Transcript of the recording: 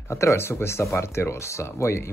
attraverso questa parte rossa. Voi